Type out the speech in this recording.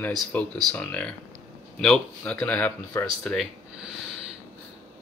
Nice focus on there. Nope, not gonna happen for us today.